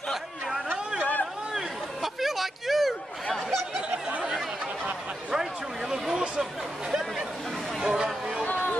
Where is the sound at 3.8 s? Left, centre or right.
Right.